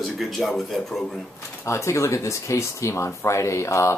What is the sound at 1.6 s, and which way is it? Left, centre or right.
Speech, left.